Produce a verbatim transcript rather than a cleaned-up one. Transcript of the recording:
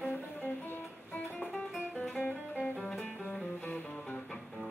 (no speech)